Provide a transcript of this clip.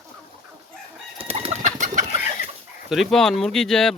তো রিপন, মুরগি যে